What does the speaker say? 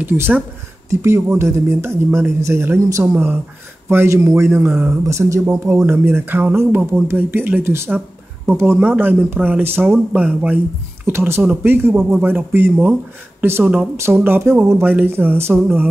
ទូរស័ព្ទទី2បងប្អូនត្រូវតែមានអត្តសញ្ញាណប័ណ្ណផ្សេង។ឥឡូវខ្ញុំសូមវាយជាមួយនឹងបើសិនជាបងប្អូនមាន account ហ្នឹងបងប្អូនវាយពាក្យលេខទូរស័ព្ទបងប្អូនមកដោយមិនប្រើលេខ0បាទវាយឧទាហរណ៍012គឺបងប្អូនវាយ12ហ្មងដូច010 010ចឹងបងប្អូនវាយលេខ0។